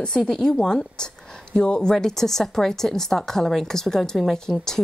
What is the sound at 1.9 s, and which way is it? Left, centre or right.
A woman's voice, centre.